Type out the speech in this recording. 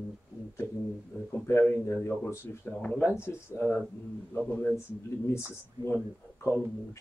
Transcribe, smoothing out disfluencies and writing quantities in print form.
Comparing the Oculus Rift and HoloLenses, HoloLens misses one column, which